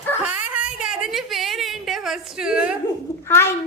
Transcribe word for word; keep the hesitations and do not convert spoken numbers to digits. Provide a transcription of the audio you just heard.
Hi hi కాదు, నీ పేరేంటే first? Hi.